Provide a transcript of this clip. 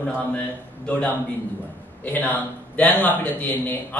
වුණාම දොඩම් බිඳුවයි. එහෙනම් දැන් අපිට තියෙන්නේ.